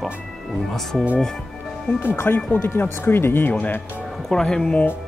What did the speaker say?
うまそう。本当に開放的な作りでいいよね。ここら辺も。